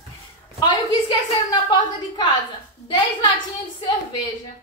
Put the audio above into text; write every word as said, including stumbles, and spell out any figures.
Olha o que esqueceram na porta de casa. Dez latinhas de cerveja.